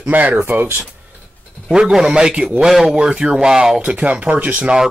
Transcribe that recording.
Matter, folks. We're going to make it well worth your while to come purchase an